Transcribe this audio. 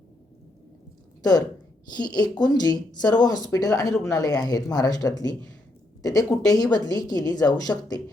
तर ही एकूण जी सर्व हॉस्पिटल आणि रुग्णालये आहेत महाराष्ट्रातली, तेथे कुठेही बदली केली जाऊ शकते.